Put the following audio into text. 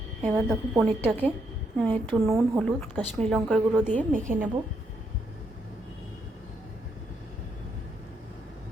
এবার দেখো পনিরটাকে আমি একটু নুন, হলুদ, কাশ্মীরি লঙ্কার গুঁড়ো দিয়ে মেখে নেব।